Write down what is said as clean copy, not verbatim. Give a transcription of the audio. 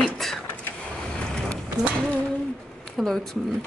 Hello to me.